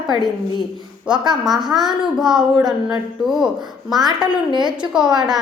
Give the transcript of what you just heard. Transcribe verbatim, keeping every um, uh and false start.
పడింది. ఒక మహానుభావుడన్నట్టు మాటలు నేర్చుకోవడానికి.